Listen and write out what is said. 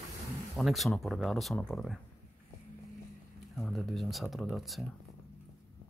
অনেক সোনো পড়বে, আরও সোনো পড়বে। আমাদের দুইজন ছাত্র যাচ্ছে।